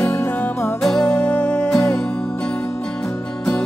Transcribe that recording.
Namawe.